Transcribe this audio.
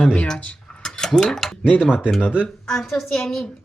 Miraç. Bu neydi maddenin adı? Antosiyanin.